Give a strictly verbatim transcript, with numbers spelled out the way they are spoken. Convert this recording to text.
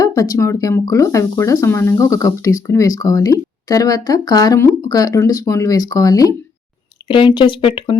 పచ్చి మామిడికాయ ముక్కలు అవి కూడా సమానంగా ఒక కప్పు తీసుకుని వేసుకోవాలి. తర్వాత కారము ఒక రెండు స్పూన్లు వేసుకోవాలి. గ్రైండ్ చేసి పెట్టుకున్న.